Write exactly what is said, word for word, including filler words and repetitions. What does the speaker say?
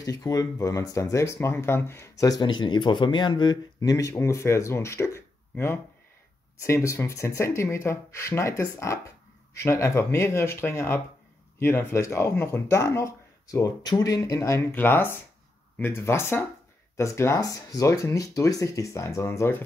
Richtig cool, weil man es dann selbst machen kann. Das heißt, wenn ich den Efeu vermehren will, nehme ich ungefähr so ein Stück, ja, zehn bis fünfzehn Zentimeter, schneide es ab, schneide einfach mehrere Stränge ab, hier dann vielleicht auch noch und da noch. So, tu den in ein Glas mit Wasser. Das Glas sollte nicht durchsichtig sein, sondern sollte